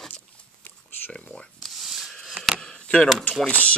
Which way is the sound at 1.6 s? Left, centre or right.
Centre.